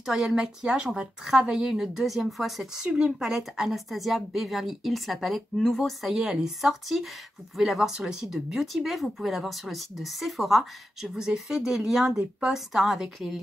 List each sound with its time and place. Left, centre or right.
0.0 s a woman's voice: centre